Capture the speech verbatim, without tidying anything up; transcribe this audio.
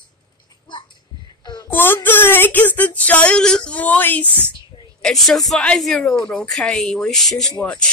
What the heck is the child's voice? It's a five-year-old, okay? We just watch.